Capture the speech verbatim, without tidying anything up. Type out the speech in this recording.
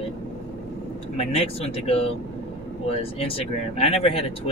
My next one to go was Instagram. I never had a Twitter.